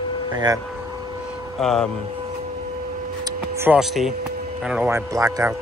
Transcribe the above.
I got Frosty. I don't know why I blacked out.